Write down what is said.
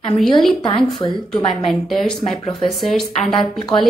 I'm really thankful to my mentors, my professors, and our college.